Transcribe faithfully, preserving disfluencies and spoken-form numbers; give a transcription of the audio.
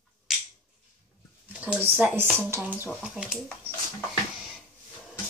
Because that is sometimes what I use.